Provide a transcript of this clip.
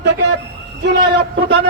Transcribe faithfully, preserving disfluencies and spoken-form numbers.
থেকে জুলাই অভ্যুত্থানে।